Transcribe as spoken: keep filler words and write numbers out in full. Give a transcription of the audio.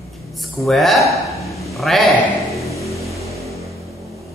Square, red.